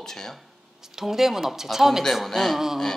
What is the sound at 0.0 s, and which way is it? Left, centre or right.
Speech, centre.